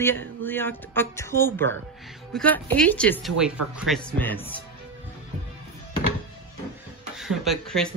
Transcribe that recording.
October. We got ages to wait for Christmas. But Christmas.